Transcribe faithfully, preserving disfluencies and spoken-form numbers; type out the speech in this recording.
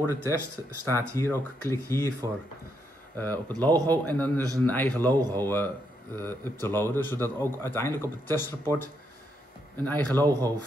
Voor de test staat hier ook klik hier voor uh, op het logo en dan is een eigen logo uh, uh, up te loaden, zodat ook uiteindelijk op het testrapport een eigen logo.